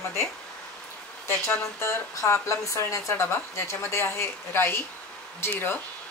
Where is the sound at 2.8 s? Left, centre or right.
Left.